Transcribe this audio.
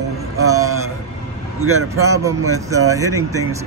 We got a problem with hitting things.